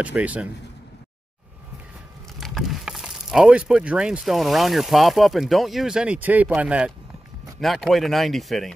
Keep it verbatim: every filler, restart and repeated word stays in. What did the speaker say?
Basin. Always put drain stone around your pop-up and don't use any tape on that not quite a ninety fitting.